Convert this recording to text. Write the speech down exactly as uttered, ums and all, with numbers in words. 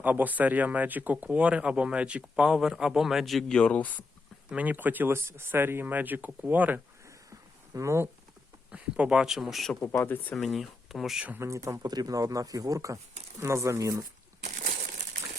Або серія Magic Quarry, або Magic Power, або Magic Girls. Мені б хотілося серії Magic Quarry. Ну, побачимо, що попадеться мені, тому що мені там потрібна одна фігурка на заміну.